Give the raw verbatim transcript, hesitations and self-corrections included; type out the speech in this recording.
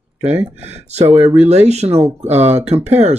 Okay, so a relational uh, comparison.